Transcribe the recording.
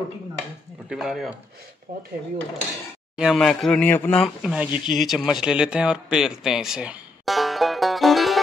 रोटी बना रही हो आप? बहुत हैवी हो जाता है। यहाँ मैक्रोनी अपना मैगी की ही चम्मच ले लेते हैं और पेलते हैं इसे।